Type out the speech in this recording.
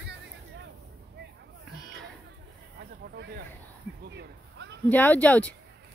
ଯାଉଛି ଯାଉଛି।